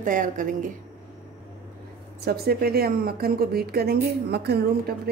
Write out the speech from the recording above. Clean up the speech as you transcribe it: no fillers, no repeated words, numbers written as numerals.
तैयार करेंगे। सबसे पहले हम मक्खन को बीट करेंगे। मक्खन रूम टेम्परेचर।